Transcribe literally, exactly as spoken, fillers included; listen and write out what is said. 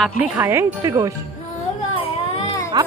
आपने खाया है इस पे गोश्त? आप।